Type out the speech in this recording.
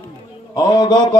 ওগো।